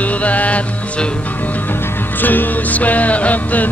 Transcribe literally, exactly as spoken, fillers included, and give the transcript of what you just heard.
That too. To square up the.